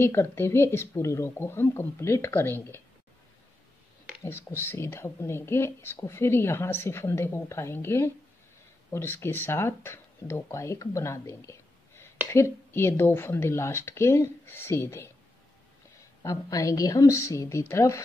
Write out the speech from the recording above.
करते हुए इस पूरी रो को हम कंप्लीट करेंगे। इसको सीधा बुनेंगे, इसको फिर यहाँ से फंदे को उठाएंगे और इसके साथ 2 का 1 बना देंगे। फिर ये 2 फंदे लास्ट के सीधे। अब आएंगे हम सीधी तरफ।